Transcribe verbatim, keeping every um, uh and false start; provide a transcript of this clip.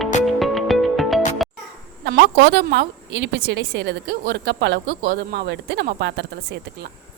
நம்ம கோதுமை மாவு இனிப்பு சீடை செய்கிறதுக்கு ஒரு கப் அளவுக்கு கோதுமை மாவு எடுத்து நம்ம பாத்திரத்தில் சேர்த்துக்கலாம்.